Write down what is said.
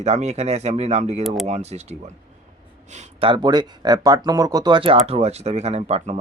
আমি এখানে অ্যাসেম্বলি নাম লিখে দেবো 161। তারপরে পার্ট নম্বর কত আছে? 18 আছে, তবে এখানে আমি পার্ট নম্বর।